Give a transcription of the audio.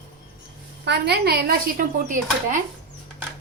பாருங்கள், நான் எல்லா ஷீட்டும் போட்டு எடுத்துட்டேன்.